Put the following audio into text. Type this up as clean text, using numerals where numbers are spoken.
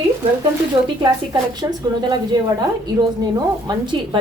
Welcome to Jyothi Classic Collections, Gunadala, Vijayawada. ఈరోజు నేను మంచి